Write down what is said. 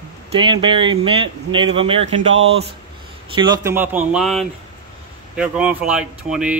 Danbury Mint Native American dolls. She looked them up online. They were going for like 20,